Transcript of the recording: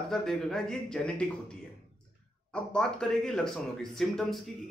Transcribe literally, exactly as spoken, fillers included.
ज़्यादातर देखा गया ये जेनेटिक होती है। अब बात करेंगे लक्षणों की, सिम्टम्स की।